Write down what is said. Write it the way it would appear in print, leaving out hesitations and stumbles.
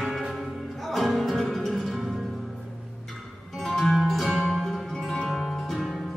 Come on.